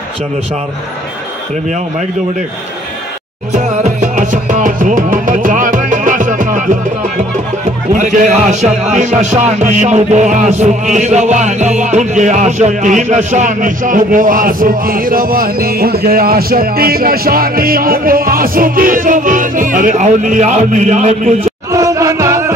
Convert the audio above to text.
चंद अशार। अरे मियाँ माइक दो बेटे। उनके आशिक की निशानी मुबो आंसू की रवानी, उनके आशिक की निशानी मुबो आंसू की रवानी, उनके आशिक की निशानी मुबो आंसू की रवानी। अरे औलिया मिलने कुछ मना।